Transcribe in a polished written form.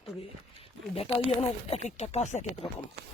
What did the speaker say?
তবে ব্যাটালিয়নের এক একটা কাজ এক এক রকম।